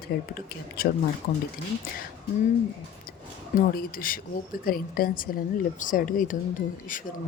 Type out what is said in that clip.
ಹೇಳ್ಬಿಟ್ಟು ಕ್ಯಾಪ್ಚರ್ ಮಾಡ್ಕೊಂಡಿದ್ದೀನಿ. ನೋಡಿ, ಇದು ಹೋಗ್ಬೇಕಾದ್ರೆ ಎಂಟ್ರೆನ್ಸ್ ಎಲ್ಲ ಲೆಫ್ಟ್ ಸೈಡ್ಗೆ ಇದೊಂದು ಈಶ್ವರನ.